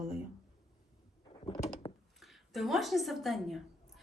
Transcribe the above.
Домашнє завдання.